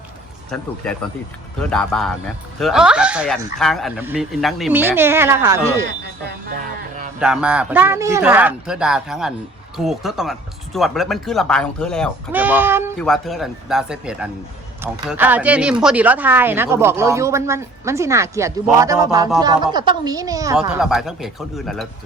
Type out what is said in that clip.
ฉันถูกใจตอนที่เธอด่าบาไหมเธออันกัดใส่อันทางอันมีอินนังนิ่มไหม มีแน่ละค่ะพี่ ดราม่า ด่านี่ ที่เธอ ล่ะ อันเธอด่าทั้งอันถูกเธอต้องอันสวดไปแล้วมันคือระบายของเธอแล้วเข้าใจบ่ แม่น ที่ว่าเธออันด่าใส่เพจอันของเธอกับ เจนิ่มพอดีเราทายนะก็บอกเราอยู่มันสิน่าเกลียดอยู่บ่แต่ว่าบางเทื่อมันก็ต้องมีแน่ พอเธอ ค่ะ ระบายทั้งเพจคนอื่นอ่ะแล้ว